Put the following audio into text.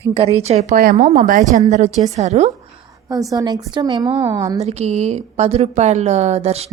ఇంకా రీచ్ అయిపోయాము. మా బ్యాచ్ అందరు వచ్చేసారు. సో నెక్స్ట్ మేము అందరికీ 10 రూపాయల దర్శనం.